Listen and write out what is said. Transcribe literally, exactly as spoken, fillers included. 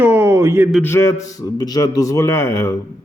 Є бюджет, бюджет дозволяє.